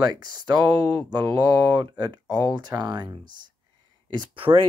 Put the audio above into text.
Extol the Lord at all times. His praise.